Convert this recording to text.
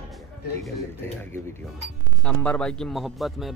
ठीक है, मिलते हैं आगे वीडियो में। अंबर भाई की मोहब्बत में।